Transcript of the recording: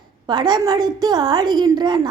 படமெடுத்து ஆடுகின்ற.